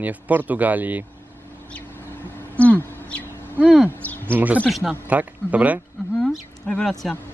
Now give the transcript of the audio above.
W Portugalii. Może Przepyszna. Tak? Dobre? Mhm. Rewelacja.